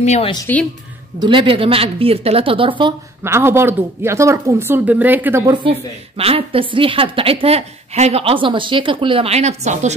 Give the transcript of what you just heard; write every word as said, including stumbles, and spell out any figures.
مية وعشرين. دولاب يا جماعة كبير، ثلاثة ضرفه، معاها برضو يعتبر كونسول بمرايه كده برفف، معاها التسريحه بتاعتها، حاجة عظمه شياكه. كل ده معانا ب تسعتاشر.